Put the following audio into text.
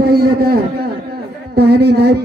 ᱞᱮᱠᱟ ᱛᱟᱦᱮᱱᱤᱧ ᱞᱟᱭᱤᱵᱷ᱾